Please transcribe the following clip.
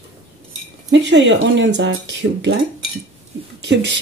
Make sure your onions are cubed, like cubed.